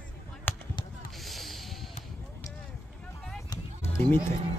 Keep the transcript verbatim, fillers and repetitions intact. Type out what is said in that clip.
Limite.